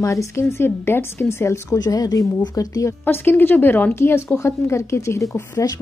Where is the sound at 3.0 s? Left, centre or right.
Left.